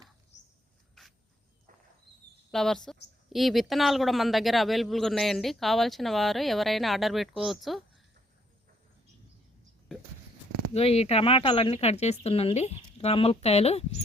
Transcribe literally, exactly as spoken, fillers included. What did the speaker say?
Flowers. ఈ విత్తనాలు కూడా మన దగ్గర అవైలబుల్గా ఉన్నాయండి. కావాల్సిన వారు ఎవరైనా ఆర్డర్ పెట్టుకోవచ్చు. ఇగో ఈ టమాటాలన్నీ కట్ చేస్తున్నాండి, రాములకాయలు.